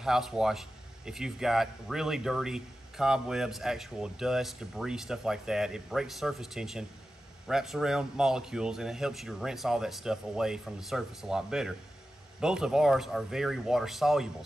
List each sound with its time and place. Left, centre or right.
0.0 s speech: centre